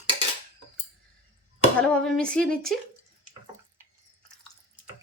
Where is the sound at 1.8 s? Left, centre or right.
Centre.